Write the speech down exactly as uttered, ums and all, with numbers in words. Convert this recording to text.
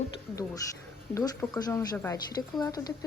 Тут душ. Душ покажу вам вже ввечері, коли я туди піду.